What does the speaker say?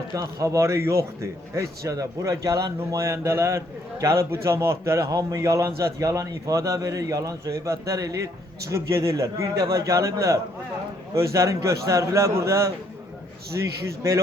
Xəbəri yoxdur. Heç yerdə. Bura gələn nümayəndələr gəlib bu cəmaatları hamı yalan zət, yalan ifadə verir, yalan söhbətlər eləyir, çıxıb gedirlər. Bir dəfə gəliblər, özlərini göstərdilər burada. Sizin işiniz belə.